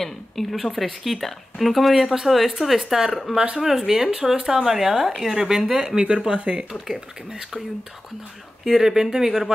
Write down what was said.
Incluso fresquita. Nunca me había pasado esto de estar más o menos bien, solo estaba mareada y de repente mi cuerpo hace... ¿Por qué? Porque me descoyunto cuando hablo. Y de repente mi cuerpo